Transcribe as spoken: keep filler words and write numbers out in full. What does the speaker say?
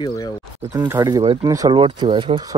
इतनी ठाड़ी थी भाई, इतनी सलवट थी भाई इसका।